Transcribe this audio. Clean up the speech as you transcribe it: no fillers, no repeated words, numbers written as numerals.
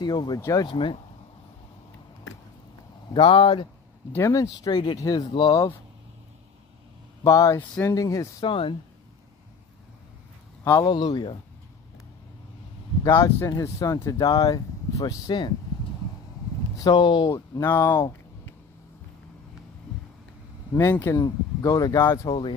Over judgment. God demonstrated his love by sending his son. Hallelujah. God sent his son to die for sin. So now men can go to God's holy